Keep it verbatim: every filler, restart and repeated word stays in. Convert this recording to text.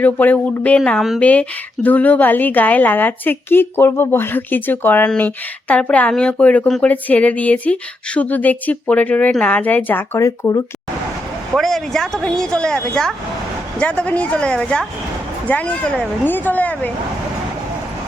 ওপরে উঠবে, নামবে, ধুলো বালি গায়ে লাগাচ্ছে, কি করব বলো, কিছু করার নেই। তারপরে আমি ওকে ওইরকম করে ছেড়ে দিয়েছি, শুধু দেখছি পড়ে টরে না যায়, যা করে করুক। পড়ে যাবি, যা, তোকে নিয়ে চলে যাবে, যা যা, তোকে নিয়ে চলে যাবে, যা যা, নিয়ে চলে যাবে, নিয়ে চলে যাবে।